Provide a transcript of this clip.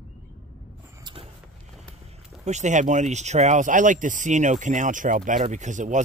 Wish they had one of these trails. I like the C&O Canal Trail better because it was